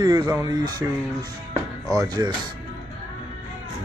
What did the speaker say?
On these shoes are just